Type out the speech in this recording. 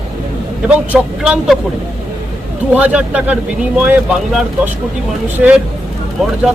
এবং চক্রান্ত করে 2000 টাকার বিনিময়ে বাংলার 10 কোটি মানুষের মর্যাদা।